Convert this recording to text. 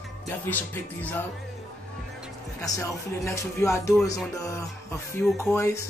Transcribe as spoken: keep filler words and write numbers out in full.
Definitely should pick these up. Like I said, hopefully the next review I do is on the Afew Kois.